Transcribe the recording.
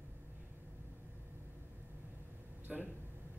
Is that it?